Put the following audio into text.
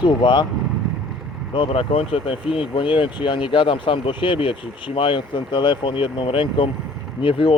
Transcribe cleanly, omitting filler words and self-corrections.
Suwa. Dobra, kończę ten filmik, bo nie wiem, czy ja nie gadam sam do siebie, czy trzymając ten telefon jedną ręką nie wyłączę.